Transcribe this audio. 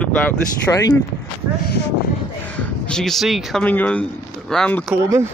About this train. As you can see, coming around the corner.